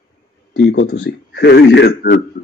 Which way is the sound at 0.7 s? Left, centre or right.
Left.